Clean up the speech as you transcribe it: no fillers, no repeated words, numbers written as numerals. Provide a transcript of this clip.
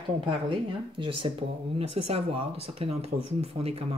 Parler, hein? Je sais pas. Vous me laisserez savoir. Certains d'entre vous me font des commentaires.